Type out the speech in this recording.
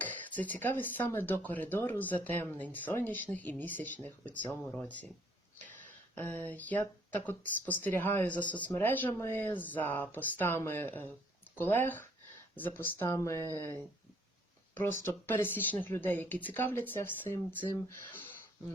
це цікавість саме до коридору затемнень сонячних і місячних у цьому році. Я так от спостерігаю за соцмережами, за постами колег, за постами просто пересічних людей, які цікавляться всім цим.